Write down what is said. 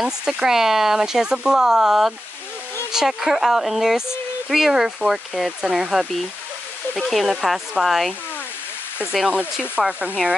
Instagram, and she has a blog. Check her out, and there's 3 of her 4 kids and her hubby. They came to pass by because they don't live too far from here.